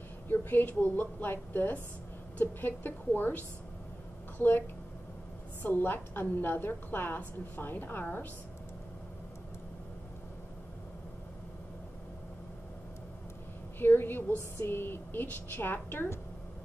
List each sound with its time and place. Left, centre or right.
0.3 s a woman's voice: left
13.7 s a woman's voice: left